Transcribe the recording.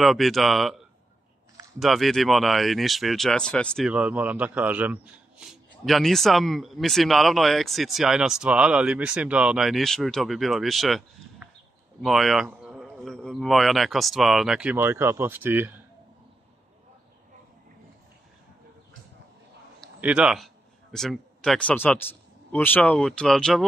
Bi da vidim onaj Nashville Jazz Festival, moram da kažem. Ja nisam, mislim, naravno je Exit sjajna stvar, ali mislim da onaj Nashville to bi bilo više moja neka stvar, neki moj cup of tea. I da, mislim, tek sam sad ušao u tvrđavu.